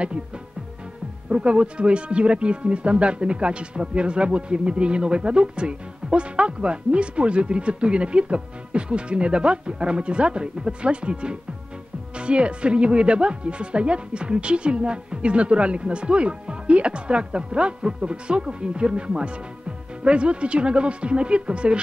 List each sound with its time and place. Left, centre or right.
1.3 s speech: right